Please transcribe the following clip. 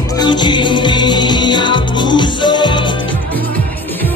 Jimmy abusó.